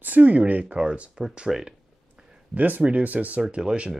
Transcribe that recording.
2 unique cards per trade. This reduces circulation.